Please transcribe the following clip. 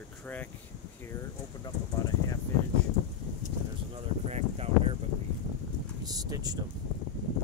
Crack here opened up about a half inch, and there's another crack down there, but we stitched them.